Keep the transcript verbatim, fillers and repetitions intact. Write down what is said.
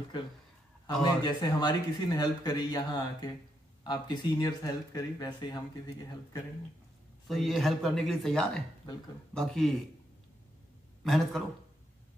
बिल्कुल, हमें जैसे हमारी किसी ने हेल्प करी यहाँ आके, आपके सीनियर्स हेल्प करी, वैसे ही हम किसी की हेल्प करेंगे। तो ये हेल्प करने के लिए तैयार है? बिल्कुल। बाकी मेहनत करो।